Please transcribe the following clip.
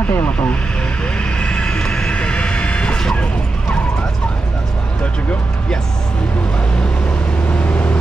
Available. That's fine, that's fine. Touch and go? Yes.